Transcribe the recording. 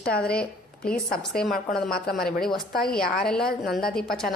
ಇಷ್ಟ ಆದರೆ please subscribe ಮಾಡ್ಕೊಳೋದು ಮಾತ್ರ ಮರಿಬೇಡಿ. ಹೊಸದಾಗಿ ಯಾರೆಲ್ಲ ನಂದಾದೀಪ ಚಾನಲ್.